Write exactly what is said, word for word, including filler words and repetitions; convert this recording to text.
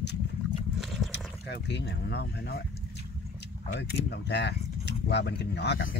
Cái kiến này nó không phải nói, hỏi kiếm đâu xa, qua bên kinh nhỏ cầm cái.